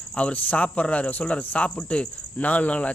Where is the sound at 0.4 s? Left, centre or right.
Left.